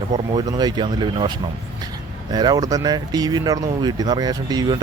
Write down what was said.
പുറമെ പോയിട്ടൊന്നും കഴിക്കാമെന്നില്ല. പിന്നെ ഭക്ഷണം നേരെ അവിടെ തന്നെ TV ഉണ്ടായിരുന്നു. വീട്ടിൽ നിന്ന് ഇറങ്ങിയ ശേഷം TV.